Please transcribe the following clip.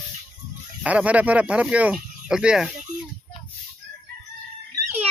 Harap, harap, harap, harap kayo. Althea.